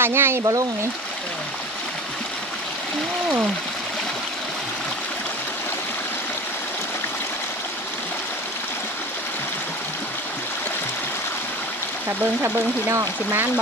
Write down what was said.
ใหญ่บ่ลงนี่ โอ้ ถ้าเบิ่ง ถ้าเบิ่งพี่น้อง สิมานบ